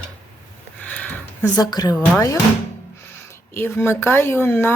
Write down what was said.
Закриваю і вмикаю на